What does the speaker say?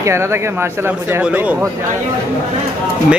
कह रहा था कि माशाल्लाह मुजाहिद भाई बहुत। मैं।